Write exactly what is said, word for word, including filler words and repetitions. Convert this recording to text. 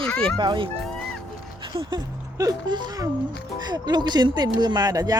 อีกสิไปเอาอีก ลูกชิ้นติดมือมาเดี๋ยวย่า